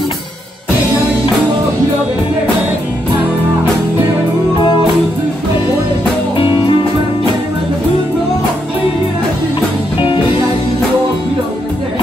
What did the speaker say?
世界地図を広げて、ああ線を打つそこへと出発点はずっと右足。世界地図を広げて。